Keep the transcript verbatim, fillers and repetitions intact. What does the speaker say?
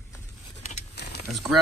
Let's grab.